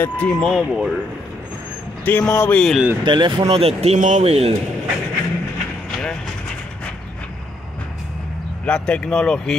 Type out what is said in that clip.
T-Mobile. T-Mobile, teléfono de T-Mobile. Mira. La tecnología.